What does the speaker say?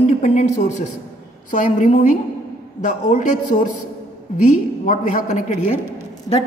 Independent sources. So I am removing the voltage source V, what we have connected here, that.